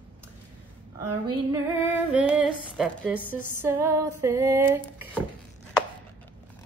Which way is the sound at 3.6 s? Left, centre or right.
Centre.